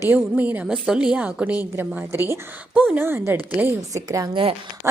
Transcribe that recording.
உண்மையை நாம சொல்லியே ஆகணுங்கிற மாதிரி போனா அந்த இடத்துல யோசிக்கிறாங்க.